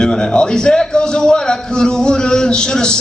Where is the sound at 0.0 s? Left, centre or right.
Centre.